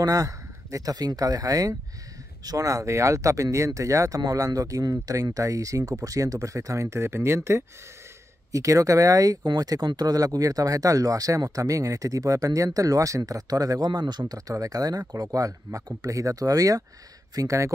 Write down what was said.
Zona de esta finca de Jaén, zona de alta pendiente ya, estamos hablando aquí un 35% perfectamente de pendiente. Y quiero que veáis cómo este control de la cubierta vegetal lo hacemos también en este tipo de pendientes, lo hacen tractores de goma, no son tractores de cadena, con lo cual más complejidad todavía. Finca.